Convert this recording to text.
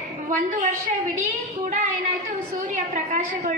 ಒಂದು ವರ್ಷವಿಡೀ ಕೂಡ ಏನಾಯಿತು, ಸೂರ್ಯ ಪ್ರಕಾಶಗೊಳ್ಳುವ.